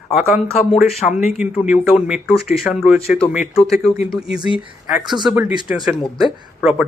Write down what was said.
আকাঙ্ক্ষা মোড়ের সামনেই কিন্তু new town metro station রয়েছে, তো মেট্রো থেকেও কিন্তু ইজি অ্যাক্সেসেবল ডিস্টেন্সের মধ্যে প্রপার্টি।